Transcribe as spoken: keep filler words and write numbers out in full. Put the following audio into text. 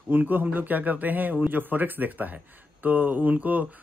उनको हम लोग क्या करते हैं, उन जो फॉरेक्स देखता है तो उनको।